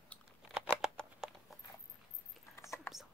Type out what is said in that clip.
Yes, I'm sorry.